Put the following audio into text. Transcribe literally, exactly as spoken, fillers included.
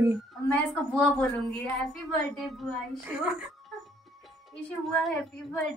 मैं इसको बुआ बोलूंगी। हैप्पी बर्थडे बुआ ईशु, ईशु बुआ हैप्पी बर्थडे।